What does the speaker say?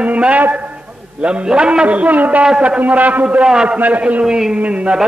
ومات. لما الكل باسك راحوا دراسنا الحلوين منا.